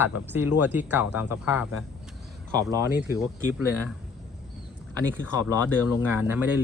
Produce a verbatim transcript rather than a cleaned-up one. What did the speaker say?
ตัดแบบซี่ลวดที่เก่าตามสภาพนะ ขอบล้อนี่ถือว่ากริบเลยนะ อันนี้คือขอบล้อเดิมโรงงานนะ ไม่ได้